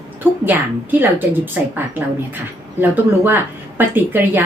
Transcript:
ทุกอย่างที่เราจะหยิบใส่ปากเราเนี่ยค่ะ เราต้องรู้ว่าปฏิกิริยา